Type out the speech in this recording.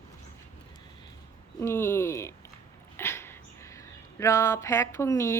นี่ รอแพ็คพรุ่งนี้